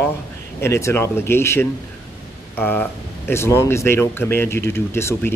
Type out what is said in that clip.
and it's an obligation as long as they don't command you to do disobedient.